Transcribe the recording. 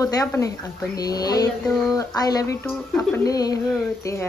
होते हैं अपने, अपने तो I love you to अपने होते हैं।